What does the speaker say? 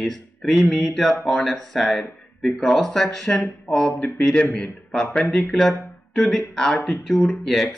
Is 3 meter on a side. The cross section of the pyramid perpendicular to the altitude x.